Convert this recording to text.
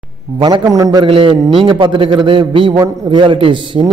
வணக்கம் நண்பர்களே, நீங்கள் பார்த்துட்டு இருக்கிறது V1 realities.